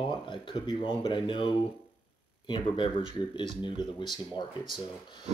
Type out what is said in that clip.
I could be wrong, but I know Amber Beverage Group is new to the whiskey market. So